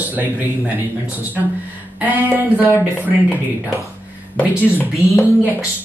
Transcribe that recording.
Library management system, and the different data which is being